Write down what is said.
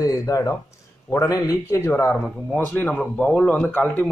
இதாகிடும், உடனே லீக்கேஜ் வர ஆரம்பிக்கும். மோஸ்ட்லி நம்மளுக்கு பவுலில் வந்து கழட்டி.